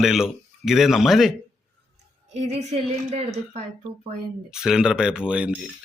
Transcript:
ఇదేందమ్మా ఇది? ఇది cylinder pipe పోయింది. సిలిండర్ పైపు పోయింది.